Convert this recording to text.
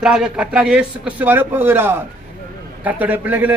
கர்த்தராக இயேசு கிறிஸ்து வரப்போகிறார். கர்த்தருடைய பிள்ளைகளே.